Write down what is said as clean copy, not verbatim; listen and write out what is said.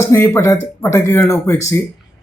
ಸ್ನೇಹಿ ಪಟಾಕಿಗಳನ್ನ ಉಪಯೋಗಿಸಿ.